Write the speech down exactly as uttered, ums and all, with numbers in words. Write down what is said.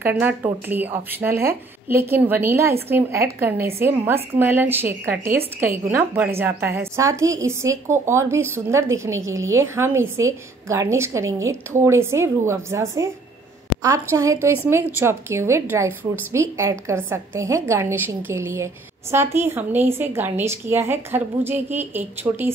करना totally optional है, लेकिन vanilla ice cream add करने से Musk melon shake का टेस्ट कई गुना बढ़ जाता है। साथ ही इस शेक को और भी सुंदर दिखने के लिए हम इसे गार्निश करेंगे थोड़े से रूह अफ़ज़ा से। आप चाहें तो इसमें चॉप किए हुए ड्राई फ्रूट्स भी ऐड कर सकते हैं गार्निशिंग के लिए। साथ ही हमने इसे गार्निश किया है खरबूजे की एक छोटी।